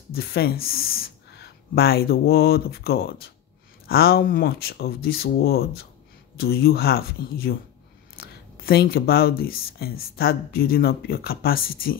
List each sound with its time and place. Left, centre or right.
0.1 s speech: left